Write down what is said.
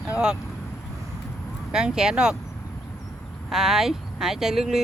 เอาออก กางแขนออก หายใจลึกๆ